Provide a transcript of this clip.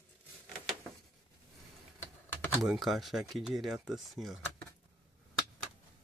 Vou encaixar aqui direto assim, ó.